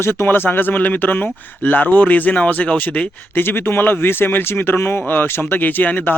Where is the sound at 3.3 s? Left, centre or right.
Left.